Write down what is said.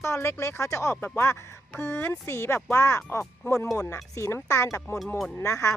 ตอนเล็กๆเขาจะออกแบบว่าพื้นสีแบบว่าออกหม่นๆอะสีน้ำตาลแบบหม่นๆนะคะ